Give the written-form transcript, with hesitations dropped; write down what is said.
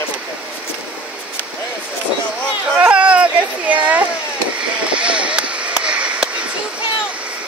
Oh, go Sierra. 2 pounds.